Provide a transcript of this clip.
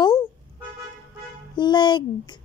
Leg.